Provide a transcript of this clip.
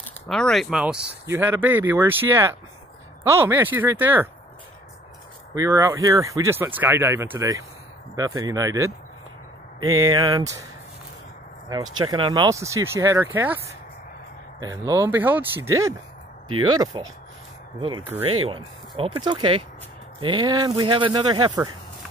All right, Mouse, you had a baby. Where's she at? Oh man, she's right there. We were out here. We just went skydiving today. Bethany and I did. And I was checking on Mouse to see if she had her calf. And lo and behold, she did. Beautiful. Little gray one. Hope it's okay. And we have another heifer.